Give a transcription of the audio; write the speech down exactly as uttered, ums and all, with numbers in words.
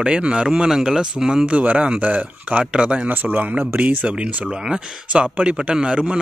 நறுமணங்களை சுமந்து வர அந்த காற்றை தான் என்ன சொல்லுவாங்கன்னா ப்ரீஸ் அப்படின்னு சொல்லுவாங்க. ஸோ அப்படிப்பட்ட நறுமண.